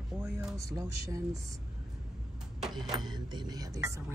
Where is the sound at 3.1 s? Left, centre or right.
Centre.